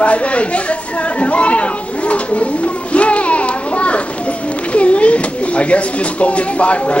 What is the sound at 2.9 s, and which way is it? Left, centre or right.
Children playing, left.